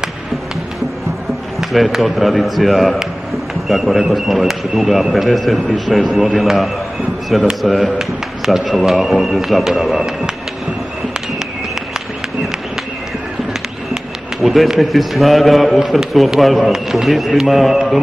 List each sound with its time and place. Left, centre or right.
1.6 s a sound: centre
1.9 s a man's voice: centre
9.9 s speech: centre
14.4 s a man's voice: centre